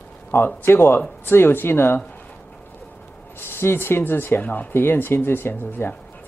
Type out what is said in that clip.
好，结果自由基呢吸氢之前哦，体验氢之前是这样。